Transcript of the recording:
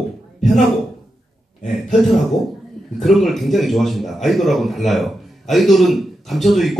편하고, 예, 털털하고 그런 걸 굉장히 좋아하십니다. 아이돌하고는 달라요. 아이돌은 감춰져 있고.